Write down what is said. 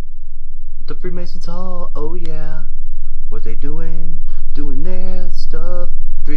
At the Freemasons Hall, oh yeah. What they doing? Doing their stuff.